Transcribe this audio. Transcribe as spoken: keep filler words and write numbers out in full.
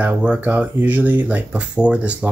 I work out usually like before this long.